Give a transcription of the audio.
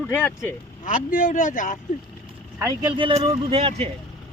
উঠে যাচ্ছে, হাত দিয়ে উঠে আছে, সাইকেল গেলে রোড উঠে আছে।